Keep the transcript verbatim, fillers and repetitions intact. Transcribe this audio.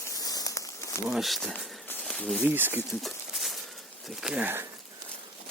Бачите, берізки тут таке.